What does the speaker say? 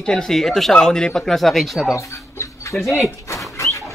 Chelsea, ito siya oh, nilipat ko na sa cage na to. Chelsea!